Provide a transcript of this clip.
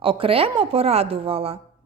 Окремо порадувала.